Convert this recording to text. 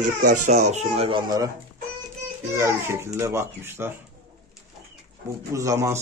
Çocuklar sağ olsun hayvanlara güzel bir şekilde bakmışlar. Bu zaman.